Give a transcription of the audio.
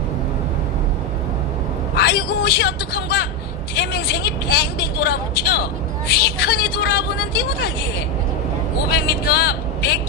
아이고, 희어떡한광 대맹생이 뱅뱅 돌아붙여. 휘컨이 돌아보는 디보다기. 500m 앞.